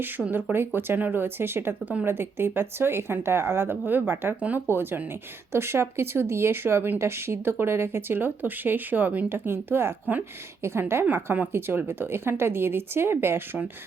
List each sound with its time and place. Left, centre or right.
0.3 s speech: right
4.4 s speech: centre